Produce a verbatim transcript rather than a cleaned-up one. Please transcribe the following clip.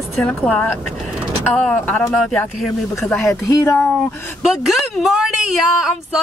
It's ten o'clock. Uh, I don't know if y'all can hear me because I had the heat on. But good morning, y'all. I'm so